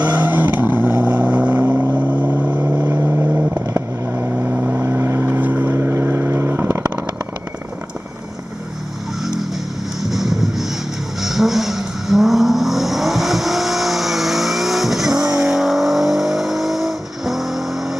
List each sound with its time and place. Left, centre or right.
0.0 s vehicle: right
9.2 s vehicle: centre
10.0 s a sound: centre
11.1 s vehicle: centre